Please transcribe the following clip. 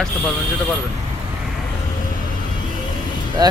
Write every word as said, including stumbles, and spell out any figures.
আসতে পারবেন, যেতে পারবেন।